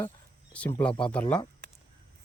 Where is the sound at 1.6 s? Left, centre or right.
Right.